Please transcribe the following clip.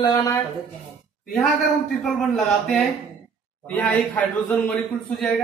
लगाना है। तो यहाँ अगर हम ट्रिपल बॉन्ड लगाते हैं तो यहाँ एक हाइड्रोजन मॉलिक्यूल्स हो जाएगा।